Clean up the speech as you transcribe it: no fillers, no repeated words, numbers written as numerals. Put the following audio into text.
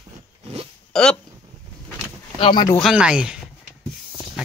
เอ๊บ เรามาดูข้างใน